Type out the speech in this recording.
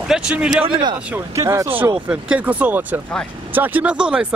800 milion veta shohin. Këtë E, të Kosovë. Shofin, këtë Kosova që. Qa ki me thonë ai?